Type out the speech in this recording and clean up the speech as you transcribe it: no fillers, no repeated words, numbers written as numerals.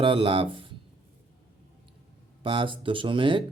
লাভ 5 দশমিক।